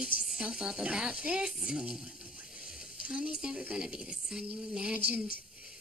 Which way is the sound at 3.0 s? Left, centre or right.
Right.